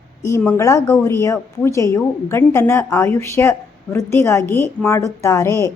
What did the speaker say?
ಈ ಮಂಗಳಗೌರಿಯ ಪೂಜೆಯು ಗಂಡನ ಆಯುಷ್ಯ ವೃದ್ಧಿಗಾಗಿ ಮಾಡುತ್ತಾರೆ.